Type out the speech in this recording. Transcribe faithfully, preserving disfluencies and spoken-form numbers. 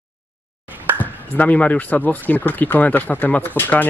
Z nami Mariusz Sadłowski. Krótki komentarz na temat spotkania.